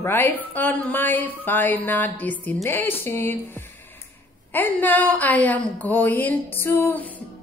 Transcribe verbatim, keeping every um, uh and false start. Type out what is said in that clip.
Arrived on my final destination, and now I am going to.